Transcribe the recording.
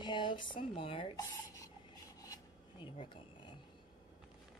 Have some marks. I need to work on my